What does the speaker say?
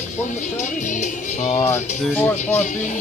5:30. 5:30.